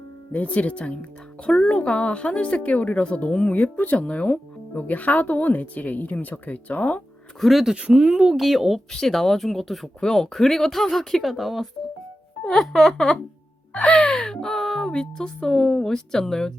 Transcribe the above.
네지레짱입니다. 컬러가 하늘색 계열이라서 너무 예쁘지 않나요? 여기 하도 네지레 이름이 적혀있죠? 그래도 중복이 없이 나와준 것도 좋고요. 그리고 타마키가 나왔어. 아, 미쳤어. 멋있지 않나요?